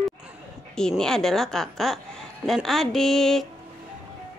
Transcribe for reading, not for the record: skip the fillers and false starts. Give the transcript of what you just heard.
Ini adalah kakak dan adik.